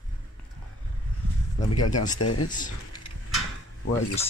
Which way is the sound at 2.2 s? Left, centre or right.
Left.